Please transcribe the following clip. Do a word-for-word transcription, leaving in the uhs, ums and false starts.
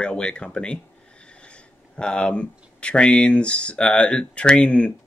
Railway Company. Um, trains, uh, train.